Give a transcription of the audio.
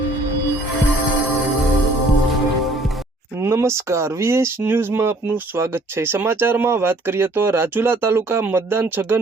નમસ્કાર, વીએસ ન્યૂઝમાં આપનું સ્વાગત છે. સમાચારમાં વાત કરીએ તો રાજુલા તાલુકા મતદાન સઘન.